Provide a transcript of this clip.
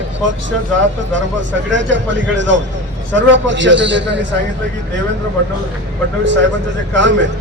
पक्ष, जात, धर्म सगळ्याच्या पलीकडे जाऊन सर्व पक्षाच्या नेत्यांनी सांगितलं की देवेंद्र फडणवीस साहेबांचं जे काम आहे.